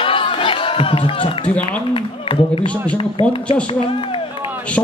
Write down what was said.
4টি রান এবং এর সঙ্গে সঙ্গে 50 রান।